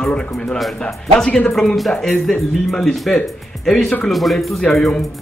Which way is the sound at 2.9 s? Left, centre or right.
Centre.